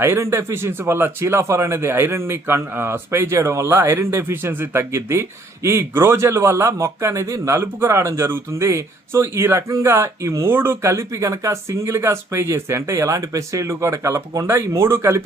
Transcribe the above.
Iron deficiency వల్ల చీలాఫర్ అనేది iron ని స్ప్రే చేయడం వల్ల ఐరన్ డెఫిషియన్సీ తగ్గిద్ది. ఈ గ్రోజెల్ వల్ల మొక్క అనేది నలుపుకు రావడం జరుగుతుంది. సో ఈ రకంగా ఈ మూడు కలిపి గనక సింగిల్ గా స్ప్రే చేస్తే, అంటే ఎలాంటి పెస్టిసైడ్లు కూడా కలపకుండా ఈ మూడు కలిపి